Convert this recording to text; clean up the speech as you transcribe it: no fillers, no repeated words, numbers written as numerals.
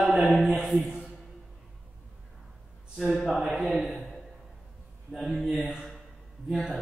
Où la lumière filtre, celle par laquelle la lumière vient à.